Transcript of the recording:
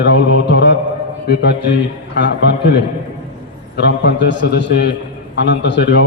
राहुल भाऊ थोरात, विकासजी बानखेले, ग्रामपंचायत सदस्य अनंत शेटगाव.